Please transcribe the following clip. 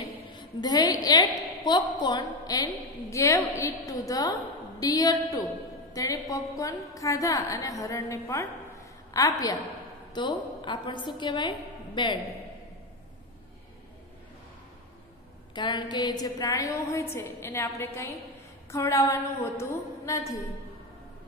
They ate popcorn and gave it to the deer too. તેણે popcorn ખાધા અને હરણને પણ આપ્યા. તો આ પણ શું કહેવાય? બેડ. કારણ કે જે પ્રાણીઓ હોય છે એને આપણે કંઈ ખવડાવવાનું હોતું નથી.